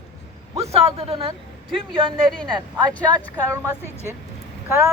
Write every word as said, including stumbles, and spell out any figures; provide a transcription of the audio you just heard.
Bu saldırının tüm yönleriyle açığa çıkarılması için karar